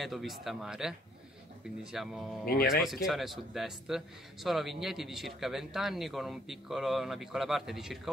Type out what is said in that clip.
Vistamare, quindi siamo in esposizione sud-est. Sono vigneti di circa 20 anni con una piccola parte di circa